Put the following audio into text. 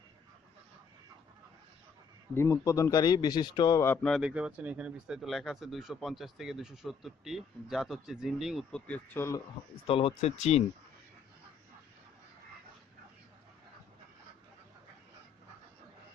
ডিম উৎপাদনকারী বিশিষ্ট, আপনারা দেখতে পাচ্ছেন এখানে বিস্তারিত লেখা আছে 250 থেকে 270টি। জাত হচ্ছে জিন্ডিং, উৎপত্তি স্থল হচ্ছে চীন।